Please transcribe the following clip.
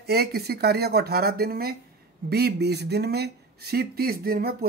ए किसी कार्य को 18 दिन में, बी 20 दिन में, सी 30 दिन में पूरा।